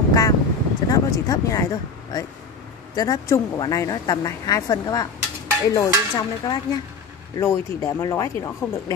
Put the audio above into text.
Cao, chân hấp nó chỉ thấp như này thôi. Đấy, chân hấp chung của bản này nó tầm này 2 phân các bạn. Đây lồi bên trong đây các bác nhá. Lồi thì để mà lói thì nó không được đẹp.